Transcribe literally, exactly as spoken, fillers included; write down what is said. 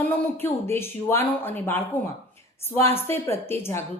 મુખ્ય ઉદ્દેશ યુવાનો અને બાળકોમાં સ્વાસ્થ્ય પ્રત્યે જાગૃતિ.